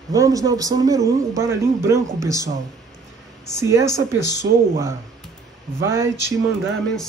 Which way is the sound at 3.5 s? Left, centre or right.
Centre.